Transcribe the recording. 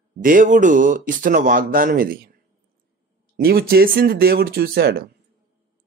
దేవుడు ఇస్తున్న వాగ్దానం ఇది. నీవు చేసింది దేవుడు చూశాడు.